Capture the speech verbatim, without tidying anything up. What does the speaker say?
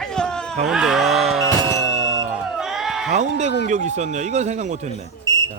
가운데, 와. 가운데 공격이 있었네요. 이건 생각 못했네. 자.